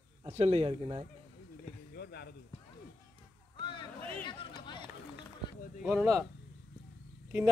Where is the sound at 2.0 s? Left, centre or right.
Left.